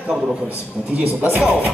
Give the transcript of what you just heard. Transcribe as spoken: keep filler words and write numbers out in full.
가보도록 하겠습니다. 디제이 송, Let's go!